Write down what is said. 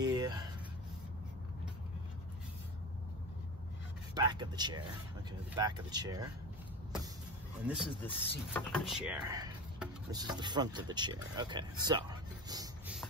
Back of the chair. Okay, the back of the chair. And this is the seat of the chair. This is the front of the chair. Okay, so.